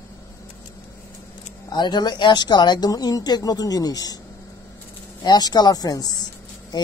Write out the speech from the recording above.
আর এটা হলো ash colour, একদম ইনটেক নতুন জিনিস, ash colour friends.